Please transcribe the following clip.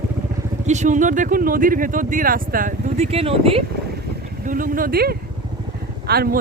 কি সুন্দর দেখুন নদীর ভেতর দিয়ে রাস্তা, দুদিকে নদী, ডুলুং নদী, আর